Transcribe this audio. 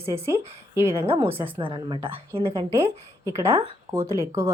చేసి ఈ విధంగా మూసేస్తున్నారు అనమాట. ఎందుకంటే ఇక్కడ కోతులు ఎక్కువగా.